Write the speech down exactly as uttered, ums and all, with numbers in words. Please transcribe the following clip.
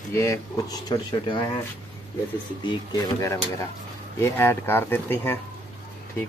ये कुछ छोटे छोटे हैं जैसे सिद्दीक के वगैरह वगैरह, ये ऐड कर देते हैं। ठीक।